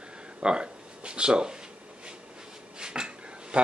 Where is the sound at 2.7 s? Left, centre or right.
Centre.